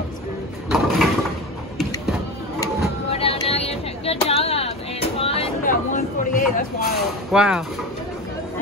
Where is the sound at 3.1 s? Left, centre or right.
Left.